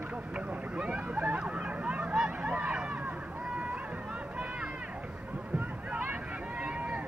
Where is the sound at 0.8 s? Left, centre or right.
Right.